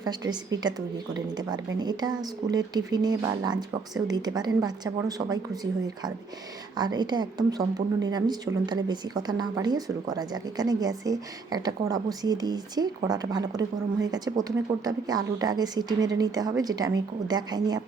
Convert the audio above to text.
Breakfast রেসিপিটা তৈরি করে নিতে পারবেন। এটা স্কুলের টিফিনে বা লাঞ্চ বক্সেও দিতে পারেন, বাচ্চা বড় সবাই খুশি হয়ে খাবে। আর এটা একদম সম্পূর্ণ নিরামিষ। চলুন তাহলে বেশি কথা না বাড়িয়ে শুরু করা যাক। এখানে গ্যাসে একটা কড়া বসিয়ে দিয়েছি, কড়াটা ভালো করে গরম হয়ে গেছে। প্রথমে করতে হবে কি, আলুটা আগে সিটি মেরে নিতে হবে, যেটা আমি দেখাইনি।